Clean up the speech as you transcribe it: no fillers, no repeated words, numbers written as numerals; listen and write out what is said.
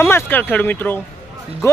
નમસ્કાર ખેડૂત મિત્રો.